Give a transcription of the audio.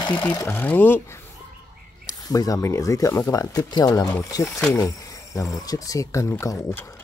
Đấy. Bây giờ mình lại giới thiệu với các bạn tiếp theo là một chiếc xe này, là một chiếc xe cần cẩu.